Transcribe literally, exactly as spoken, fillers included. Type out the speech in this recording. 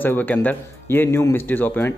Server के अंदर ये new mystery shop event.